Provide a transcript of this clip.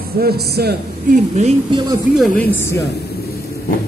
Força e nem pela violência.